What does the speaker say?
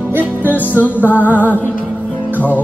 If there's somebody call.